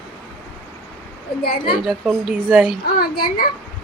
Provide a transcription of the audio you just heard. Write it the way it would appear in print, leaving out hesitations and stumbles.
এইরকম ডিজাইন।